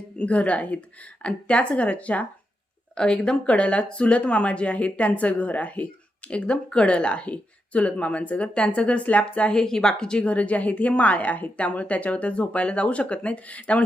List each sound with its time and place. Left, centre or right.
0.2 s speech: left
2.9 s speech: centre
9.6 s speech: centre